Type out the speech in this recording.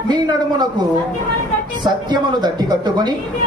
మీ నడుమునకు సత్యమును దట్టి కట్టుకొని.